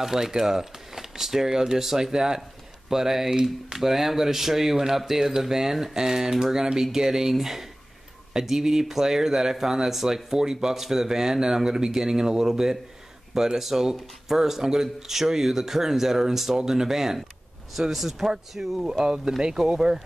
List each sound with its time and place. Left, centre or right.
0.0 s speech: centre